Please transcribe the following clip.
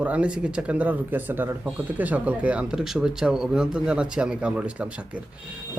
কোরআনী চিকিৎসা কেন্দ্র রুকিয়া সেন্টারের পক্ষ থেকে সকলকে আন্তরিক শুভেচ্ছা ও অভিনন্দন জানাচ্ছি। আমি কামরুল ইসলাম শাকির।